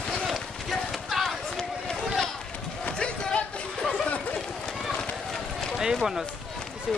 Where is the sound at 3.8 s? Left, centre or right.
Centre.